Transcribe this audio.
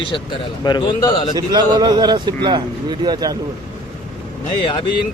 शेतकऱ्याला. दोनदा झालं, तीनदा सिपला बोलो झालं. जरा सिपला, वीडियो चालू है. नहीं, अभी.